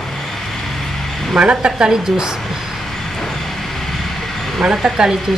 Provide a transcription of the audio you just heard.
மணத்தக்காளி ஜூஸ். மணத்தக்காளி ஜூஸ்.